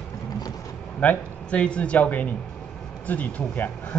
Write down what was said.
来，这一支交给你，自己吐起来。